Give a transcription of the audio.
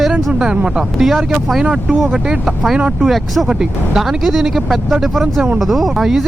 Variants ఉంటాయి అనమాట. TRK 502 ఒకటి, 502X ఒకటి. దానికి దీనికి పెద్ద డిఫరెన్స్ ఏమి ఉండదు. ఈజీ.